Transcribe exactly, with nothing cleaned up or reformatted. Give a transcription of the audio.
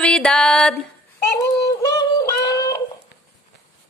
Navidad.